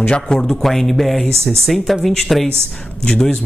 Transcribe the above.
De acordo com a NBR 6023 de